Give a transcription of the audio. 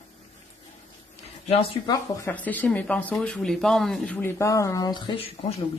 J'ai un support pour faire sécher mes pinceaux. Je voulais pas montrer, je suis con, je l'ai oublié.